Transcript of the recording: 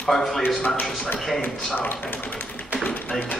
Hopefully as much as they can. So I think we need to